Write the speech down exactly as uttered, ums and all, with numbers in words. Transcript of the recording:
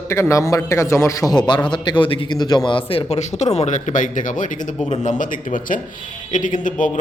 টাকা নাম্বার টাকা জমা সহ বারো হাজার টাকা ওইদিকে কিন্তু জমা আছে। এরপরে সতেরো মডেল একটি বাইক দেখাবো। এটি কিন্তু বগুড়ার নাম্বার দেখতে পাচ্ছেন, এটি কিন্তু বগুড়া।